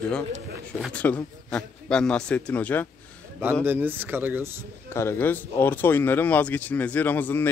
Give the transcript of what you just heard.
Diyor. Şöyle oturalım. Heh, ben Nasrettin Hoca. Ben Deniz Karagöz. Karagöz. Orta oyunların vazgeçilmezi. Ramazan'ın